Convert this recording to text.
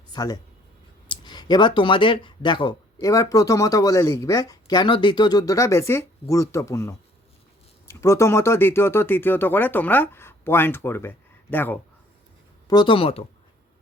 সালে। এবার তোমাদের দেখো, এবার প্রথমত বলে লিখবে কেন দ্বিতীয় যুদ্ধটা বেশি গুরুত্বপূর্ণ। প্রথমত, দ্বিতীয়ত, তৃতীয়ত করে তোমরা পয়েন্ট করবে। দেখো, প্রথমত।